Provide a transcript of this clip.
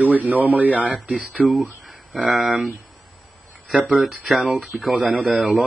Do it normally. I have these two separate channels because I know there are a lot.